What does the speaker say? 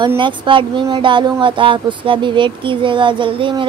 और next part भी मैं डालूंगा, तो आप उसका भी वेट कीजिएगा। जल्दी मेरा।